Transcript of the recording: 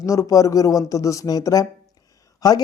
500 ರೂಪಾಯಿವರೆಗೂ ಇರುವಂಥದ್ದು ಸ್ನೇಹಿತರೆ. ಹಾಗೆ.